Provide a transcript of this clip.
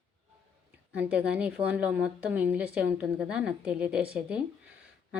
అంతేగాని ఫోన్లో మొత్తం ఇంగ్లీషే ఉంటుంది కదా, నాకు తెలియదు వేసేది.